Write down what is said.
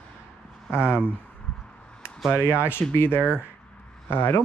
But yeah, I should be there. I don't